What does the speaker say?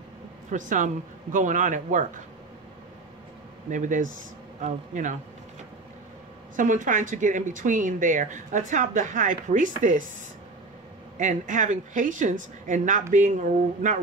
For some going on at work. Maybe there's, you know, someone trying to get in between there. Atop the High Priestess and having patience and not